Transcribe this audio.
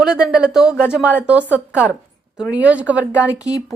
పూలదండలతో గజమాలతో సత్కారం. తుని నియోజకవర్గానికి.